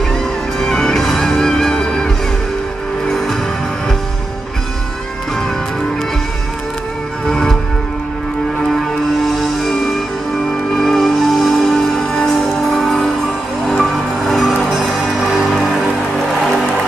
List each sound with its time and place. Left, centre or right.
0.1 s music: centre
7.2 s music: centre
8.7 s music: centre